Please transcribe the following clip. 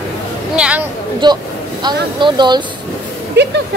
Nya ang noodles. Dito.